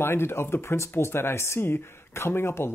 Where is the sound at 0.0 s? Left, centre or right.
Left.